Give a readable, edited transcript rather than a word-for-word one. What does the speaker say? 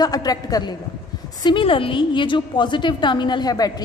Attract कर लेगा। Similarly ये जो पॉजिटिव टर्मिनल है बैटरी।